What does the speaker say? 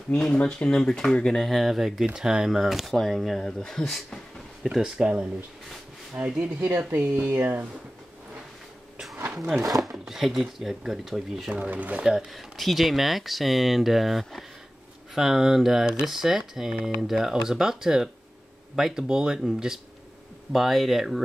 Me and Munchkin number 2 are gonna have a good time playing those with those Skylanders. I did hit up a not a Toyfusion. I did go to Toyfusion already, but TJ Maxx, and found this set, and I was about to bite the bullet and just buy it at